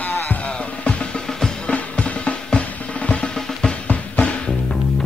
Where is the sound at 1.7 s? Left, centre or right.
Left.